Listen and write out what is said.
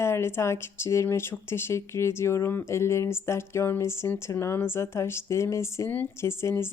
Değerli takipçilerime çok teşekkür ediyorum. Elleriniz dert görmesin, tırnağınıza taş değmesin, kesenize.